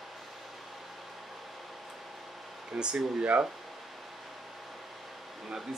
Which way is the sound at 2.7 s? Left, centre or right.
Right.